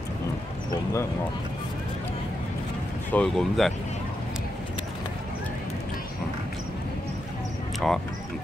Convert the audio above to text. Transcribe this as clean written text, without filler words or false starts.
Cốm rất là ngon. Xôi cốm dẹt. Đó.